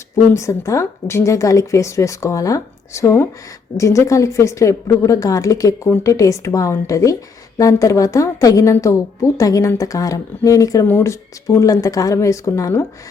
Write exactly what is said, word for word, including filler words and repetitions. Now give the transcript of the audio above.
Spoons అంతా ginger garlic paste వేసుకోవాలా. So ginger garlic పేస్ట్లో ఎప్పుడు కూడా గార్లిక్ ఎక్కువ ఉంటే టేస్ట్ బాగుంటుంది. దాని తర్వాత తగినంత ఉప్పు, తగినంత కారం. నేను ఇక్కడ మూడు స్పూన్లంత కారం వేసుకున్నాను.